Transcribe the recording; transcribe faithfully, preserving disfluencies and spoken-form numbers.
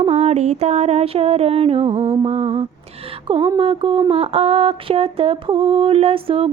માડી તારા શરણોમાં. કુમકુમ અક્ષત ફૂલ.